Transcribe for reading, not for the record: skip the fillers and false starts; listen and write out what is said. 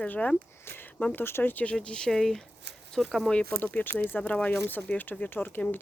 Mam to szczęście, że dzisiaj córka mojej podopiecznej zabrała ją sobie jeszcze wieczorkiem.